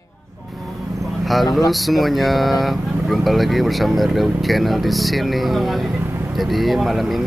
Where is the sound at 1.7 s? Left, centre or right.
Centre.